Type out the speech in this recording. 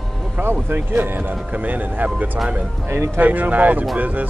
No problem. Thank you. And to come in and have a good time and anytime you're in Baltimore. Your business.